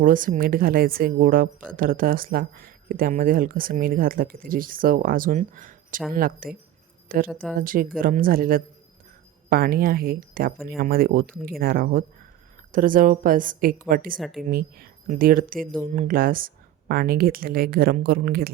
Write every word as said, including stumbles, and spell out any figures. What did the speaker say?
थोडंसं मीठ घालायचं आहे. गोडा पदार्थ असला की त्यामध्ये हलकंसं मीठ घातलं की त्याची चव अजून छान लागते. तर आता जे गरम झालेलं पाणी आहे ते आपण यामध्ये ओतून घेणार आहोत. तर जवळपास एक वाटीसाठी मी दीड ते दोन ग्लास पाणी घेतलेलं आहे, गरम करून घेतलं.